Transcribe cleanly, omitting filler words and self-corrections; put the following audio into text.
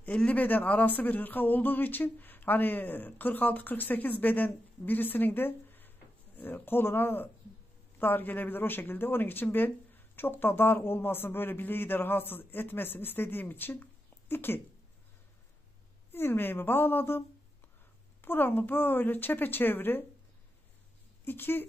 50 beden arası bir hırka olduğu için hani 46-48 beden birisinin de koluna dar gelebilir o şekilde. Onun için ben çok da dar olmasın, böyle bileği de rahatsız etmesin istediğim için 2 ilmeğimi bağladım. Buramı böyle çepeçevre 2.